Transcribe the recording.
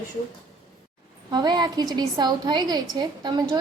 હવે આ ખીચડી સર્વ થઈ ગઈ છે. તમે જોઈ.